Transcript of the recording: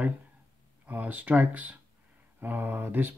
Strikes this.